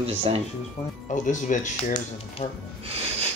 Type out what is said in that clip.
I'm just saying. She was playing. Oh, this bitch shares an apartment.